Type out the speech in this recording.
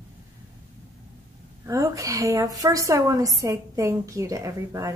Okay, first I want to say thank you to everybody.